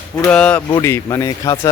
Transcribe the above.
পুরা বডি মানে খাঁচা।